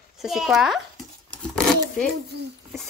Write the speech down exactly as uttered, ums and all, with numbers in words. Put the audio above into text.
Ça, c'est quoi? C'est